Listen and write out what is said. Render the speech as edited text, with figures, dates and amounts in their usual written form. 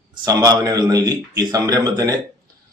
സംഭാവനകൾ നൽകി ഈ സംരംഭത്തിന്.